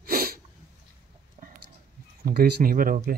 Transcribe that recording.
Greece नहीं भरा हो।